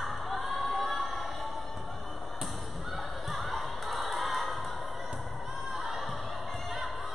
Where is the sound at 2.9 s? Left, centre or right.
Centre.